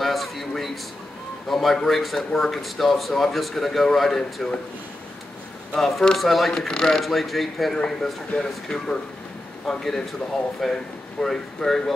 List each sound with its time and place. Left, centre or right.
0.0 s a man's voice: centre
5.8 s speech: centre
10.6 s speech: centre